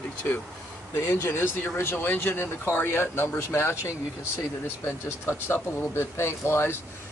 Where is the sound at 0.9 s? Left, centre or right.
Left.